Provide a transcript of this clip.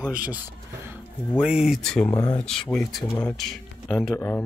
Just way too much, way too much. Under Armour.